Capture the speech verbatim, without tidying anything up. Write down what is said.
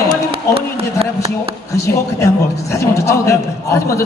어머님, 어머님 이제 다리 아프시고 가시고 그때 한번 사진 먼저 찍을까요? 아, 네. 사진 먼저.